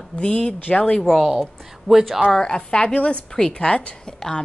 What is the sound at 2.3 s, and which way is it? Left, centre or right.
A woman's voice, left.